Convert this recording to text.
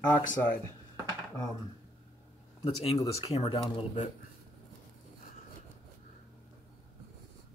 Oxide. Let's angle this camera down a little bit.